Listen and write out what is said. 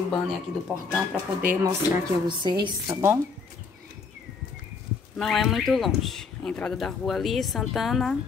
O banner aqui do portão para poder mostrar aqui a vocês, tá bom? Não é muito longe. A entrada da rua ali, Santana.